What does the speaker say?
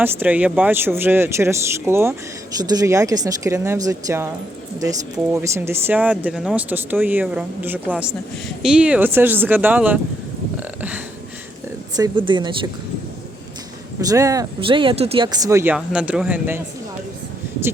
Настрій, я бачу вже через шкло, що дуже якісне шкіряне взуття. Десь по 80, 90, 100 євро. Дуже класне. І оце ж згадала цей будиночок. Вже я тут як своя на другий день.